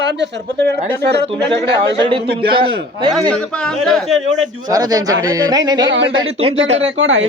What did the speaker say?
आमचे सरपंच मॅडम आणि सर, तुमच्याकडे ऑलरेडी तुमच्या नाही, एवढ्या दिवस सर, त्यांच्याकडे नाही, एक मिनिट. ऑलरेडी तुमच्याकडे रेकॉर्ड आहे.